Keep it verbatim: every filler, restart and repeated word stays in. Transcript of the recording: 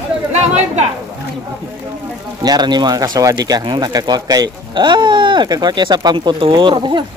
Nyara ni mga kasawadi ka, nakakuha kay ah, kakuha kay sa pangputur.